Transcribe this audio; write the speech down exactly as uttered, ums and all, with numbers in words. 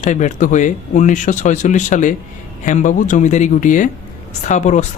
ব্যর্থ হয়ে উনিশশো ছেচল্লিশ সালে হেমবাবু জমিদারি গুটিয়ে স্থাবর।